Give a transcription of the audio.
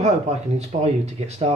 I hope I can inspire you to get started.